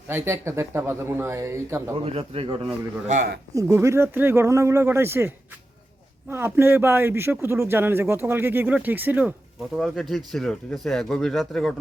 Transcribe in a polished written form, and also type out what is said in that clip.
রাইতে 1টা 1:30 বাজে মনে হয় এই কামটা। গভীর রাত্রে এই ঘটনাগুলি ঘটাইছে। হ্যাঁ, গভীর রাত্রে এই ঘটনাগুলো ঘটাইছে। আপনি বা এই বিষয়ে কত লোক জানেন যে গতকালকে কি এগুলো ঠিক ছিল? গতকালকে ঠিক ছিল, ঠিক আছে, গভীর রাত্রে ঘটনা।